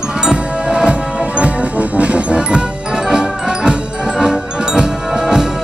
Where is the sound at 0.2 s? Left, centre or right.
Centre.